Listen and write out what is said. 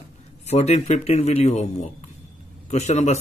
14, 15 will you homework. Question number.